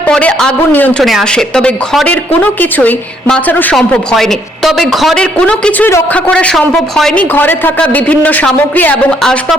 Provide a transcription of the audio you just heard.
পরে আগুন নিয়ন্ত্রণে আসে, তবে ঘরের কোনো কিছুই বাঁচানো সম্ভব হয়নি। তবে ঘরের কোনো কিছুই রক্ষা করা সম্ভব হয়নি। ঘরে থাকা বিভিন্ন সামগ্রী এবং আসবাব।